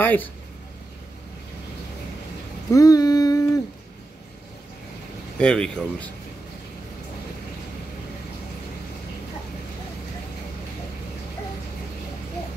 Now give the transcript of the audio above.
Right. Here he comes.